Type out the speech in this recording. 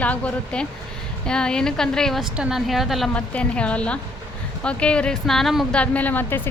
Log ಬರುತ್ತೆ. ಏನಕ್ಕಂದರೆ ಇವಷ್ಟು ನಾನು ಹೇಳ್ದಲ್ಲ, ಮತ್ತೇನು ಹೇಳಲ್ಲ. ಓಕೆ, ಇವ್ರಿಗೆ ಸ್ನಾನ ಮುಗ್ದಾದ್ಮೇಲೆ ಮತ್ತೆ.